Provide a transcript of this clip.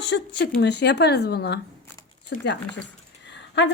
Şut çıkmış. Yaparız bunu. Şut yapmışız. Hadi.